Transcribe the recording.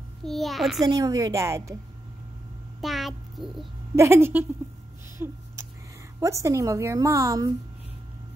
Yeah. What's the name of your dad? Daddy. Daddy. What's the name of your mom?